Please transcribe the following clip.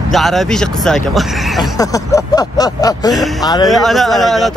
Di erebî jî qise kim. Erebî qise.